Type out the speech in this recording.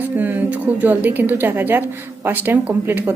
খুব ଜଲ୍ଦି କିନ୍ତୁ 4000 watch time complete।